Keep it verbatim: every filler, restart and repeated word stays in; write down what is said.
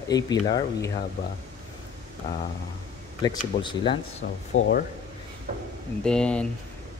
A pillar, we have uh, uh, flexible sealant, so four. And then.